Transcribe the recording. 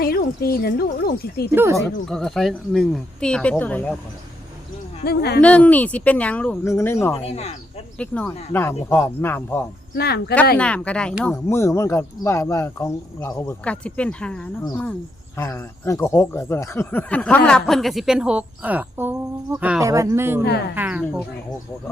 ให้ลุงตีนั่นลุงสิตีเป็นตัวใดลุง ก็ใส่หนึ่ง ตีเป็นตัวใด หกแล้วก็ 1 5 หนึ่งนี่สิเป็นหยังลุง หนึ่งนิดหน่อย เล็กน้อย น้ำพร้อมน้ำพร้อม น้ำก็ได้ กับน้ำก็ได้เนาะ เออมือมันก็ว่าของเราเขาบ่ ก็สิเป็นหาเนาะมือ ห้านั่นก็หกเลยตัวนั้น อันของลับเพิ่นก็สิเป็นหก อ่า โอ้ก็แปลว่า1 5 6 1 5 6